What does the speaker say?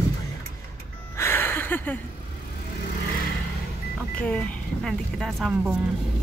Oke, nanti kita sambung.